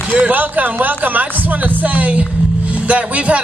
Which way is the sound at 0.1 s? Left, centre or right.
Right.